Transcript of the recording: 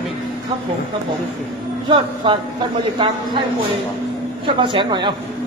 ครับผมครับผมพี่เชิดฝากแฟนมวยติดตามค่ายมวย เชิดบางแสนหน่อยเอา